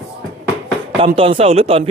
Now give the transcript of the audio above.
ตำตอนเช้าหรือตอน